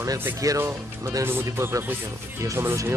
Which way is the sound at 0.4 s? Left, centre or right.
Right.